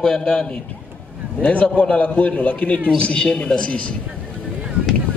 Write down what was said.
Ya ndani tu. Naweza kuwa na la kwenu, lakini tuhusisheni na sisi.